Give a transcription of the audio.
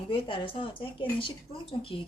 정도에 따라서 짧게는 10분, 좀 길게.